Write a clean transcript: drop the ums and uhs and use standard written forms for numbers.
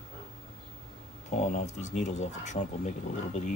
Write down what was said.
Pulling off these needles off the trunk will make it a little bit